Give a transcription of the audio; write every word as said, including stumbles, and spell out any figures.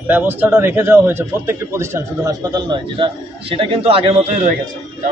ব্যবস্থাটা রেখে যাওয়া হয়েছে প্রত্যেকটি প্রতিষ্ঠান, শুধু হাসপাতাল নয়, যেটা সেটা কিন্তু আগের মতোই রয়ে গেছে।